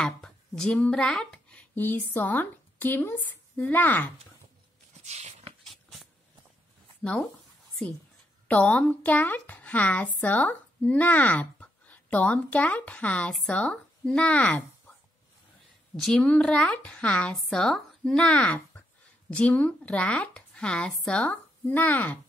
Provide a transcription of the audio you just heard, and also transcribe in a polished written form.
Jim Rat is on Kim's lap. Now see, Tom Cat has a nap. Tom Cat has a nap. Jim Rat has a nap. Jim Rat has a nap.